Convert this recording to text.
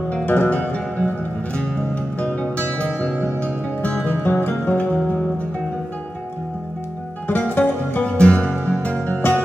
(no speech)